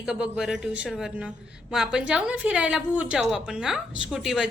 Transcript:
का बघ बरं ट्युशनवरनं. मग आपण जाऊ ना फिरायला, भूत जाऊ आपण ना स्कूटीवर.